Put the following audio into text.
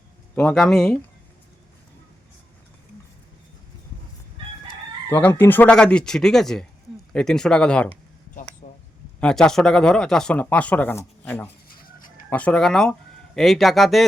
তোমাকে আমি 300 টাকা দিচ্ছি, ঠিক আছে? এই 300 টাকা ধরো। হ্যাঁ, 400 টাকা ধরো, 400 না, 500 টাকা নাও, এই নাও 500 টাকা নাও। এই টাকাতে।